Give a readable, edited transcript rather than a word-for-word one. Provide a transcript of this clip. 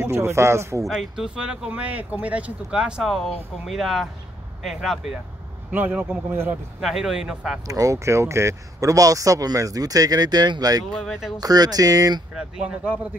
Do the fast food. Ay, ¿tú sueles comer comida hecha en tu casa o comida rápida? No, yo no como comida rápida. No, he don't eat no fast food. Okay. What about supplements? Do you take anything like ¿Tú bebes algún creatine? Suplemento? Creatina. Cuando estaba practicando.